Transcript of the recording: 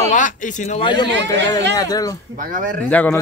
Y si no va, yo me voy a encargar de venir a traerlo. Van a ver. Ya conozco.